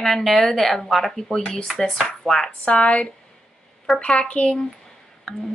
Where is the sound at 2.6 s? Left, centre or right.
Left.